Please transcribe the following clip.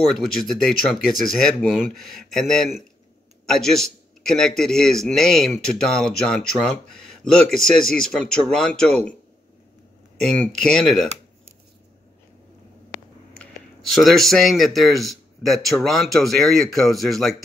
4th, which is the day Trump gets his head wound. And then I just connected his name to Donald John Trump. Look, it says he's from Toronto in Canada. So they're saying that Toronto's area codes, there's like